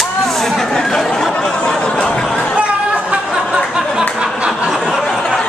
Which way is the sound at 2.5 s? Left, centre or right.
Right.